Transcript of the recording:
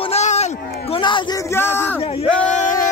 कुणाल, कुणाल जीत गया।